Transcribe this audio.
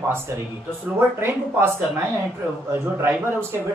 पास करेगी। तो slower train को पास करना है, यानी जो ड्राइवर है उसके।